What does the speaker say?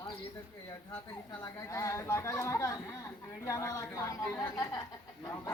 हाँ, ये तो अड्डा तो हिस्सा लागायचा. लागायचा, लागायचा. गाडी आणा लागे.